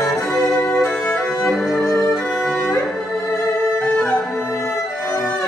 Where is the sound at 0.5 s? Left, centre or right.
Left.